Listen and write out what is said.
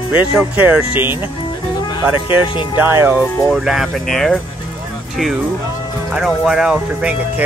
Bristol kerosene. Got a kerosene dial board lamp in there. Two. I don't know what else to think of.